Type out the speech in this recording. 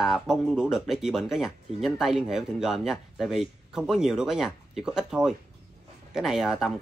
Bông đu đủ đực để trị bệnh cả nhà, thì nhanh tay liên hệ với Thiện Gòm nha, tại vì không có nhiều đâu cả nhà, chỉ có ít thôi. Cái này tầm.